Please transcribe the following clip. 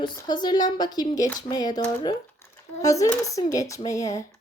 Hazırlan bakayım geçmeye doğru. Hazır mısın geçmeye?